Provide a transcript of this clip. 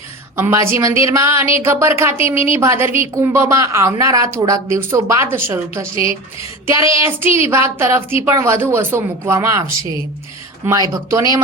અંબાજી મંદિરમાં અને ગબ્બર ખાતે મિની ભાદરવી કુંભમાં આવનારા થોડાક દિવસો બાદ શરૂ થશે, ત્યારે એસટી વિભાગ તરફથી પણ વધુ બસો મૂકવામાં આવશે. માય ભક્તોને.